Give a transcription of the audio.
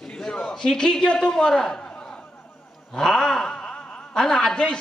શીખી ગયો તું મહારાજ. હા, અને આજે.